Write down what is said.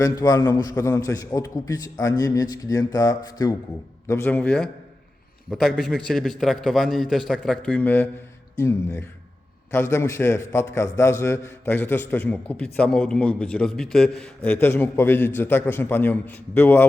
Ewentualną uszkodzoną część odkupić, a nie mieć klienta w tyłku. Dobrze mówię? Bo tak byśmy chcieli być traktowani i też tak traktujmy innych. Każdemu się wpadka zdarzy, także też ktoś mógł kupić samochód, mógł być rozbity, też mógł powiedzieć, że tak, proszę panią, było.